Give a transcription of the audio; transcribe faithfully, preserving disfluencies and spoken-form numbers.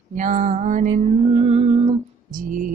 ഞാനെന്നും.